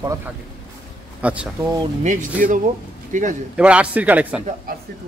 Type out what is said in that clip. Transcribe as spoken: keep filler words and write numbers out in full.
করা থাকে। আচ্ছা। তো নেক্সট দিয়ে দেবো, ঠিক আছে। এবার আরসির কালেকশন। এটা আরসি।